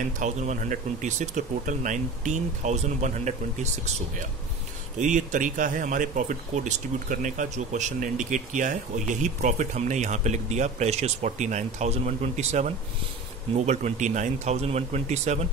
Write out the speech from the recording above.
9,126, तो टोटल 19,126 हो गया। तो ये तरीका है हमारे प्रॉफिट को डिस्ट्रीब्यूट करने का जो क्वेश्चन ने इंडिकेट किया है, और यही प्रॉफिट हमने यहाँ पे लिख दिया। Precious 49,127, Nobel 29,127।